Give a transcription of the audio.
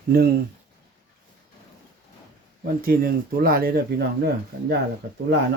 1 วันที่ 1 ตุลาเลยเด้อพี่น้องเด้อ กันยาแล้วก็ตุลาเนาะ